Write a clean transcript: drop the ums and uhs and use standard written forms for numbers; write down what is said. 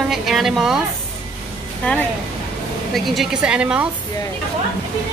Mga animals? Ha? Nag-enjoy ka sa animals? Yes.